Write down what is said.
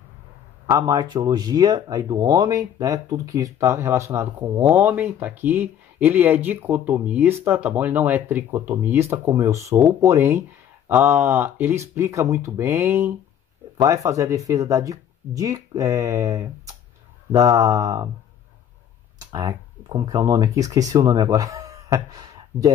Hamartiologia aí do homem, né? Tudo que está relacionado com o homem, está aqui. Ele é dicotomista, tá bom? Ele não é tricotomista, como eu sou, porém, ele explica muito bem, vai fazer a defesa como que é o nome aqui? Esqueci o nome agora.